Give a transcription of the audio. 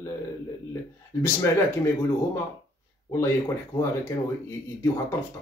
البسملة كما يقولوا هما، والله يكون حكموها غير كانوا يديوها طرف طرف.